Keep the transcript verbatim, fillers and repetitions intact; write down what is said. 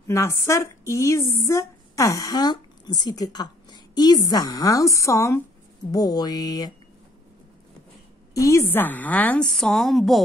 ناصر is a، نسيت ال a، is a handsome boy، is a handsome boy.